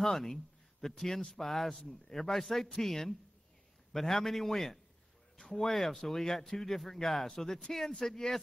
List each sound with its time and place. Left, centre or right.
0.0 s a man's voice: centre